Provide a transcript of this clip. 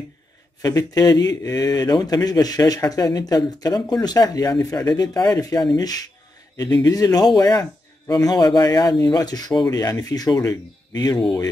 فبالتالي لو انت مش غشاش هتلاقي ان انت الكلام كله سهل يعني في إعدادي، انت عارف يعني مش الإنجليزي اللي هو يعني، رغم ان هو بقى يعني وقت الشغل يعني في شغل كبير.